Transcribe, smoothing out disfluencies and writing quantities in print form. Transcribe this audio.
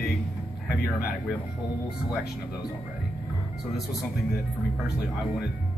Big, heavy aromatic. We have a whole selection of those already. So this was something that, for me personally, I wanted.